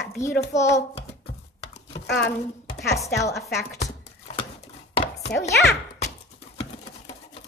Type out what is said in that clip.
Beautiful pastel effect. So yeah.